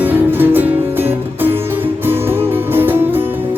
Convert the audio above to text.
(no speech)